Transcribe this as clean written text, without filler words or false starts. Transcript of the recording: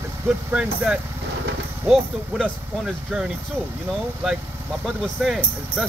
The good friends that walked with us on this journey too, you know? Like my brother was saying, his best